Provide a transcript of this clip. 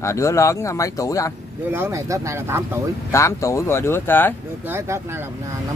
Đứa lớn mấy tuổi anh? Đứa lớn này Tết này là 8 tuổi. 8 tuổi rồi đứa kế? Đứa kế Tết này là năm.